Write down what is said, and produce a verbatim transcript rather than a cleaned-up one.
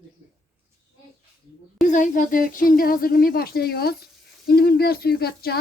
Biz ayıkladık. Şimdi hazırlamaya başlıyoruz. Şimdi bunu biraz suyu katacağız.